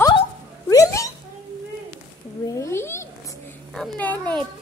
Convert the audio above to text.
Oh, really? Wait a minute.